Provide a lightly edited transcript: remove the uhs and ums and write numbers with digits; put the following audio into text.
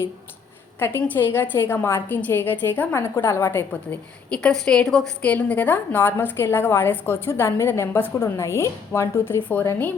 Cutting చేయగా చేయగా, marking చేయగా చేయగా మనకు కూడా అలవాటు అయిపోతుంది. ఇక్కడ స్ట్రేట్గా ఒక స్కేల్ ఉంది కదా, నార్మల్ స్కేల్ లాగా వాడేసుకోవచ్చు. దాని మీద నెంబర్స్ కూడా ఉన్నాయి, 1 2 3 4 అని.